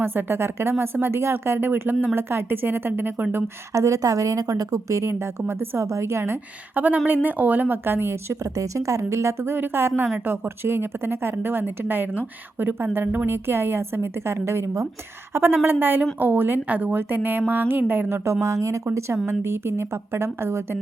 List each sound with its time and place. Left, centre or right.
0.0 s speech: right
3.7 s a woman's voice: right
5.4 s a woman's voice: right
6.7 s speech: right
8.4 s speech: right
9.6 s speech: right
10.2 s speech: right
10.6 s speech: right
18.3 s speech: right
18.9 s a woman's voice: right